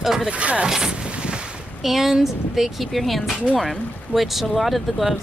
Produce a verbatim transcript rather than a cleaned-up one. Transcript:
over the cuffs, and they keep your hands warm, which a lot of the gloves